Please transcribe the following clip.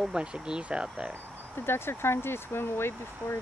Whole bunch of geese out there. The ducks are trying to swim away before.